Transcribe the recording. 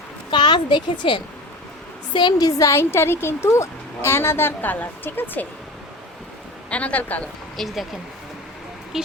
কাজ দেখেছেন? সেম ডিজাইনটারই কিন্তু অ্যানাদার কালার, ঠিক আছে? অ্যানাদার কালার, এই যে দেখেন কি।